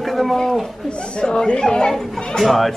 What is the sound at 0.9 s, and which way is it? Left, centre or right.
A woman's voice, left.